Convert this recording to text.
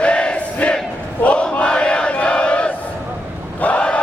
Teslim olmayacağız.